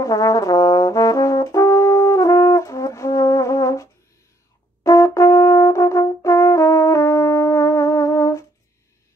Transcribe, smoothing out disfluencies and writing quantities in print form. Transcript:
(no speech)